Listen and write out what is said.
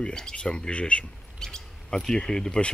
В самом ближайшем. Отъехали до поселка.